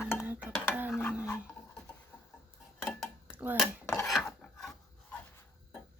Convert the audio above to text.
นะกลับด้านยังไง ว้าย